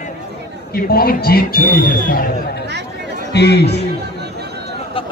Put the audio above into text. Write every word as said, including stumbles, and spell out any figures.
कि बॉल जीत चुकी है शायद। तेईस।